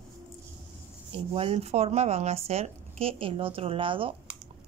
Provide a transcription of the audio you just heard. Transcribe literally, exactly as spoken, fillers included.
De igual forma van a hacer que el otro lado.